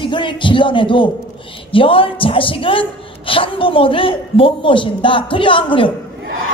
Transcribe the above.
자식을 길러내도 10 자식은 한 부모를 못 모신다. 그래요, 안 그래요?